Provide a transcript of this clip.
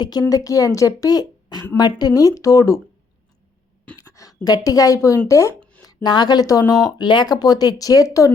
కిందకి అని చెప్పి మట్టిని తోడు. గట్టిగా అయిపోయి ఉంటే నాగలితోనో లేకపోతే చేత్తో.